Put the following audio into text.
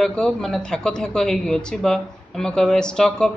ମାନେ ଥାକ ଥାକ ହେଇକି ଅଛି ବା ଆମେ କହିବା ଷ୍ଟକ୍ ଅଫ୍।